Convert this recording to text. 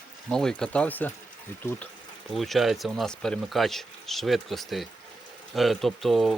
Малий катався, і тут виходить у нас перемикач швидкостей. Тобто.